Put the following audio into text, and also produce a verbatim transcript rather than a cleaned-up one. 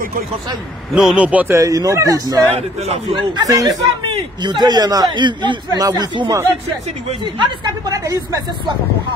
You concern you. No, no, but uh, e no good now. Since you dey here now, you, you, now with woman. See the way you See, all these kind of people that they use men say swap for house.